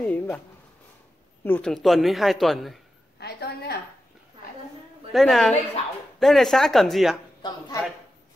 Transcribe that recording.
Gì bảo nụt hàng tuần hay 2 tuần này. 2 tuần đấy à? Đây là xã Cẩm gì ạ? Cẩm Thạch.